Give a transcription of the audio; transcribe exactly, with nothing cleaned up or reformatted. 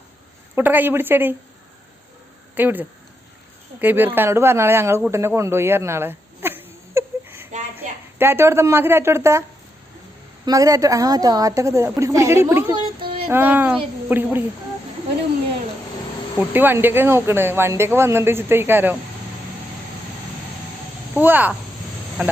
കുട്ട കൈ പിടിച്ചേടി, കൈ പിടിച്ചോ. കബീർ ഖാനോട് പറഞ്ഞാളെ ഞങ്ങൾ കൂട്ടനെ കൊണ്ടുപോയി പറഞ്ഞാളെ. ടാറ്റ കൊടുത്ത ഉമ്മാക്ക് ടാറ്റ കൊടുത്താ, ഉമ്മാക്ക് ടാറ്റ. ആ ടാറ്റൊക്കെ തരാ. പിടിക്ക് പിടിക്കടി, പിടിക്ക്. ആ പിടിക്ക് പിടിക്ക്. കുട്ടി വണ്ടിയൊക്കെ നോക്കണ്, വണ്ടിയൊക്കെ വന്നിട്ട് വെച്ചിട്ടേക്കാരോ. പോവാ.